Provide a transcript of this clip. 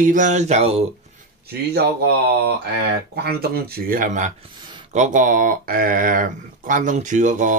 咧就煮咗個關東煮係咪？嗰個關東煮嗰個。